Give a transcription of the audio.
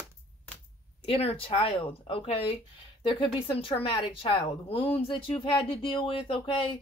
Inner child, okay? There could be some traumatic child wounds that you've had to deal with, okay?